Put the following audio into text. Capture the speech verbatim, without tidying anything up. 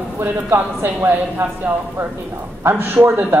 Would it have gone the same way if Pascal were a female? I'm sure that that.